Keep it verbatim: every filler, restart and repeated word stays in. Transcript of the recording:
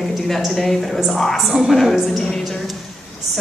I could do that today, but it was awesome when I was a teenager. So.